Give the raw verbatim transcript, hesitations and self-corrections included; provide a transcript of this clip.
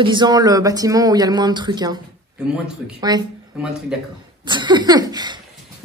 Disons le bâtiment où il y a le moins de trucs. Hein. Le moins de trucs. Ouais. Le moins de trucs, d'accord.